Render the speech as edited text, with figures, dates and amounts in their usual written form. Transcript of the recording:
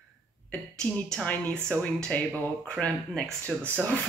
A teeny tiny sewing table cramped next to the sofa.